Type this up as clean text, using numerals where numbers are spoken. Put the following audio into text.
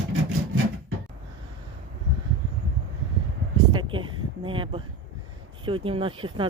Ось таке небо. Сьогодні в нас 16.